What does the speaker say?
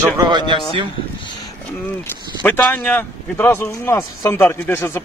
Доброго дня всім. Питання відразу у нас стандартні 10.